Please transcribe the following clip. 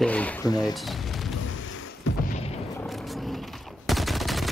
Okay, grenades.